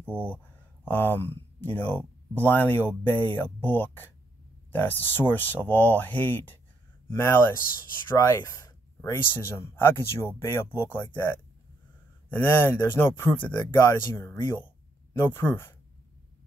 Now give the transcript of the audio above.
People, blindly obey a book that's the source of all hate, malice, strife, racism? How could you obey a book like that? And then there's no proof that the God is even real. No proof.